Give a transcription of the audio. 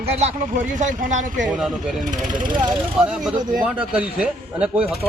15 લાખનું ભોર્યું સાહેબ સોનાનું પહેર્યું. સોનાનું પહેરીને હેડે છે. અને બધું કૌભાંડ કર્યું છે અને કોઈ હતો.